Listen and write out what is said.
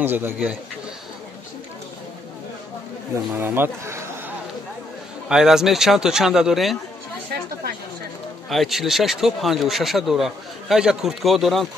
Задагиай. Марҳамат. Ай размер чанд то чанда дорен? Ай 46 то 56 дора. Айҷа курткаҳо доранд.